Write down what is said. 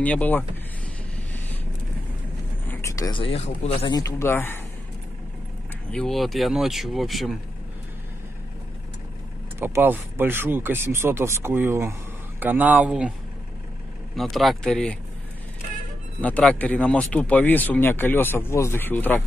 Не было. Что-то я заехал куда-то не туда. И вот я ночью, в общем, попал в большую К-700-овскую канаву на тракторе. На тракторе на мосту повис, у меня колеса в воздухе, у трактора.